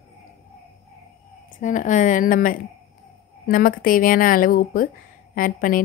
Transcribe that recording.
So நமக்கு தேவையான அளவு உப்பு ஆட் பண்ணி.